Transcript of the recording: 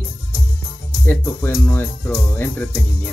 Esto fue nuestro entretenimiento.